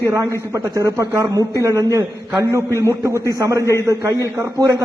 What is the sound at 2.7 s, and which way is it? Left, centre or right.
Speech, left.